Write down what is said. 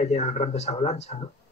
haya grandes avalanchas, ¿no?